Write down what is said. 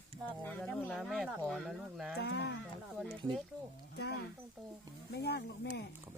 รอบหน้า ขอนะลูกนะแม่ขอนะลูกนะ จ้า ขอตัวเล็กๆลูก จ้า ต้องโต ไม่ยากหรอกแม่